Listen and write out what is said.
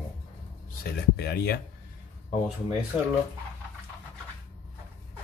Se lo esperaría. Vamos a humedecerlo.